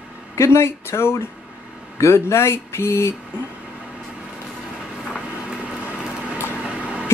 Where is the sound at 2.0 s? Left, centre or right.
Left.